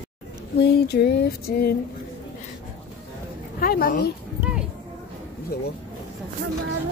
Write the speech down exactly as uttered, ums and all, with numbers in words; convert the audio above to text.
We drifting. Hi, mommy. Hi. You said what?